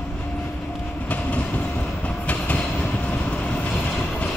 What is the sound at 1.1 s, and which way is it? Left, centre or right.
Train, left.